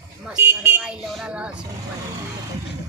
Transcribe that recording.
मस्तरवा इलौरा लहसुन।